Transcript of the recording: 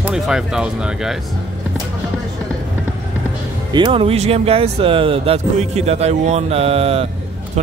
25,000 now, guys. You know, on which game, guys, that quickie that I won.